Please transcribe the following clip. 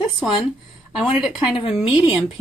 This one, I wanted it kind of a medium pink.